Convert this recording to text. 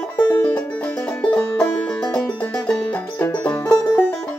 (no speech)